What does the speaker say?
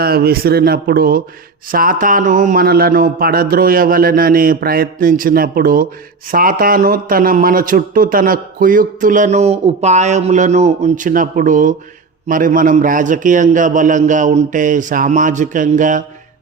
విసిరినప్పుడు, సాతాను మనలను పడద్రోయవలెనని ప్రయత్నించినప్పుడు, సాతాను మన చుట్టూ తన కుయుక్తులను ఉపాయములను ఉంచినప్పుడు, మరి మనం రాజకీయంగా బలంగా ఉంటే, సామాజికంగా,